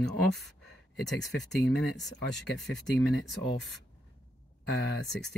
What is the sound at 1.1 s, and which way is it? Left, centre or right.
Speech, left.